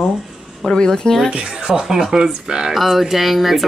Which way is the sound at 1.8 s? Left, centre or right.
Centre.